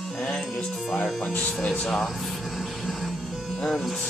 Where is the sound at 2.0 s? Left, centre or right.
Centre.